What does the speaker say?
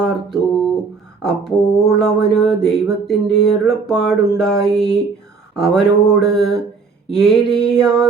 പാർത്തു. അപ്പോൾ അവന് ദൈവത്തിന്റെ അരുളപ്പാടുണ്ടായി അവനോട്, ഏലീയാ.